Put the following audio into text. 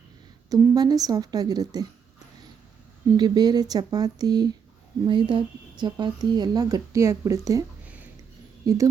ತುಂಬಾ ಸಾಫ್ಟಾಗಿರುತ್ತೆ. ನಿಮಗೆ ಬೇರೆ ಚಪಾತಿ, ಮೈದಾ ಚಪಾತಿ ಎಲ್ಲ ಗಟ್ಟಿಯಾಗಿಬಿಡುತ್ತೆ ಇದು.